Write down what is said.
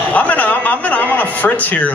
I'm on a fritz here.